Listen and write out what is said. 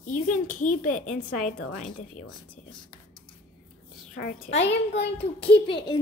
You can keep it inside the lines if you want to. Just try to. I am going to keep it in.